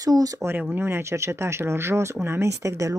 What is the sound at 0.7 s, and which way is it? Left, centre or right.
Speech, right.